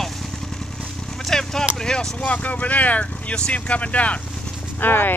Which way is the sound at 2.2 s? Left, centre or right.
Left.